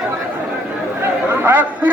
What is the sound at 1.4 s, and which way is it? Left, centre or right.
Chatter, right.